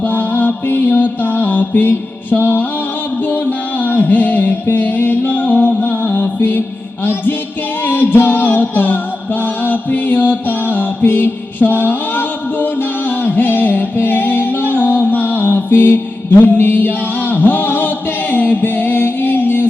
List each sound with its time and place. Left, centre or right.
0.0 s mantra: left
3.2 s music: left
16.4 s chant: left